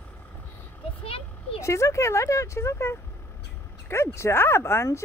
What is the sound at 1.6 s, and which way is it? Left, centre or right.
Speech, left.